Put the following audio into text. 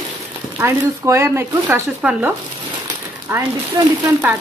And ಇದು square neck crush స్పన్లో and different different.